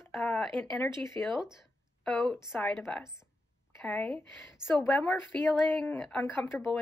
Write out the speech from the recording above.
an energy field outside of us, okay? So when we're feeling uncomfortable